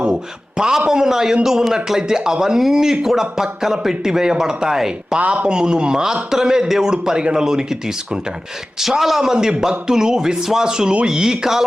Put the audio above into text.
పాపము నా యందు ఉన్నట్లయితే అవన్నీ కూడా పక్కన పెట్టి వేయబడతాయి. పాపమును మాత్రమే దేవుడు పరిగణలోనికి తీసుకుంటాడు. చాలా మంది భక్తులు, విశ్వాసులు ఈ కాలం